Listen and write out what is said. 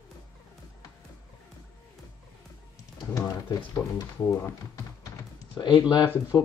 Come on, I take spot number 4. So 8 left in football.